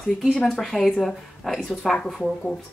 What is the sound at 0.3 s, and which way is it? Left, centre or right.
Speech, centre.